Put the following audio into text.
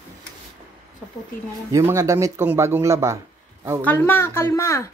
Sa puti na lang. Yung mga damit kong bagong laba. Oh, Kalma, kalma.